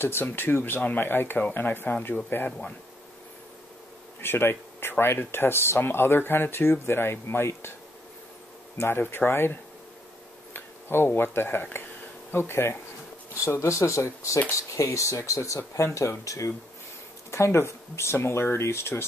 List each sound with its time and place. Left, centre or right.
0.0 s speech: left
4.2 s speech: left
8.7 s speech: left
13.5 s speech: left
17.3 s speech: left